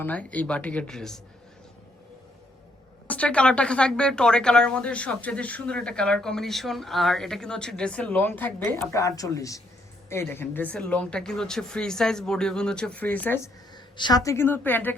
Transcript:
বানায় এই বাটিকের ড্রেস। কালারটা থাকবে টরে কালারের মধ্যে, সবচেয়ে সুন্দর একটা কালার কম্বিনেশন। আর এটা কিন্তু হচ্ছে ড্রেসের লং থাকবে আপনার 48। এই দেখেন, ড্রেসের লংটা কিন্তু হচ্ছে ফ্রি সাইজ, বডিও কিন্তু হচ্ছে ফ্রি সাইজ, সাথে কিন্তু প্যান্টের।